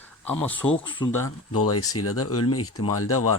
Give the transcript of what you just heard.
Ama soğuk sudan dolayısıyla da ölme ihtimali de var.